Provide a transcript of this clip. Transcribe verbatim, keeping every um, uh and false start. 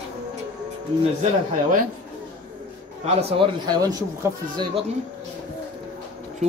اللي نزلها الحيوان. تعالى صور الحيوان، شوفوا خف إزاي بطنه.